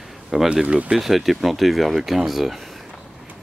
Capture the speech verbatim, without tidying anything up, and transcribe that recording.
Pas mal développé, ça a été planté vers le quinze.